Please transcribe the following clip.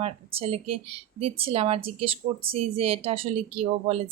ছেলেকে দিচ্ছিলাম আর জিজ্ঞেস করছি যে এটা আসলে কি, ও বলে।